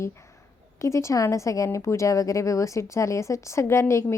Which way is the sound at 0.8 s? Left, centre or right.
Left.